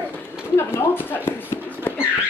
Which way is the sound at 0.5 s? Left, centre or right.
Left.